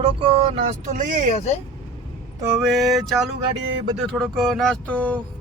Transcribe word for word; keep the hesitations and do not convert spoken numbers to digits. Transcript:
થોડોક નાસ્તો લઈ આવ્યા છે, તો હવે ચાલુ ગાડીએ બધો થોડોક નાસ્તો.